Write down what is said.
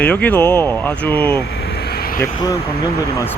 여기도 아주 예쁜 광경들이 많습니다.